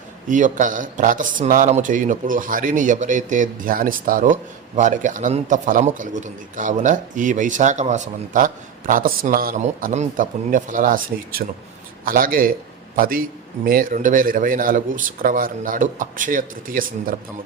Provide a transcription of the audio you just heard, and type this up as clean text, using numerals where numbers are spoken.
ఈ యొక్క ప్రాతస్నానము చేయునప్పుడు హరిని ఎవరైతే ధ్యానిస్తారో వారికి అనంత ఫలము కలుగుతుంది. కావున ఈ వైశాఖ మాసమంతా ప్రాతస్నానము అనంత పుణ్య ఫలరాశిని ఇచ్చును. అలాగే 10 మే 2024 శుక్రవారం నాడు అక్షయ తృతీయ సందర్భము.